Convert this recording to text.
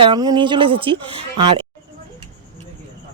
আর আমিও নিয়ে চলে এসেছি। আর।